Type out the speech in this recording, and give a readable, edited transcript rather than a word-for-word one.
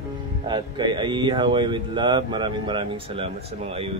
At kay Ayi Hawaii with Love, maraming maraming salamat sa mga ayuda.